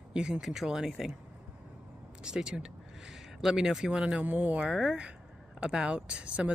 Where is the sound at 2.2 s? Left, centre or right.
Centre.